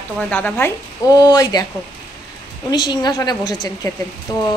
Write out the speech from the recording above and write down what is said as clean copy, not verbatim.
তোমার দাদা ভাই ওই দেখো, উনি সিংহাসনে বসেছেন খেতে। তো।